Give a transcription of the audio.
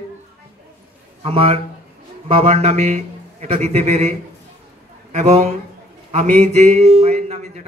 আমার বাবার নামে এটা দিতে পেরে এবং আমি যে মায়ের নামে যেটা।